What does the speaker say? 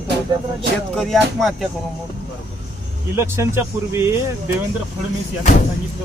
शेतकरी आत्महत्या करून मरतो. इलेक्शनच्या पूर्वी देवेंद्र फडणवीस यांनी सांगितलं.